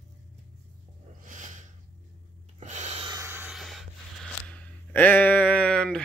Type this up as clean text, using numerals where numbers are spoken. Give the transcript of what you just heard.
And